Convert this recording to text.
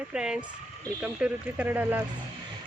Friends, welcome to Ruthvi Kannada vlogs.